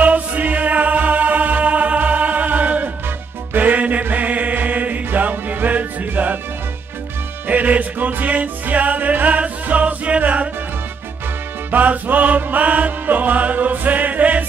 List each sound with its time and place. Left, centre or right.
0.0 s music: right
7.4 s music: right
11.7 s music: right